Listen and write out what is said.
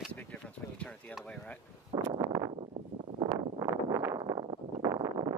Makes a big difference when you turn it the other way, right?